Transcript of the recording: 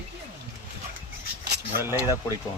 முதல்ல இதை குடிக்கணும்.